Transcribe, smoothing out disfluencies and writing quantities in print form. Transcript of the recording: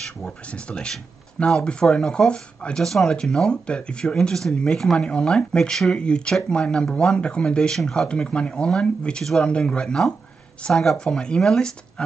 WordPress installation. Now, before I knock off, I just want to let you know that if you're interested in making money online, make sure you check my number one recommendation, how to make money online, which is what I'm doing right now. Sign up for my email list.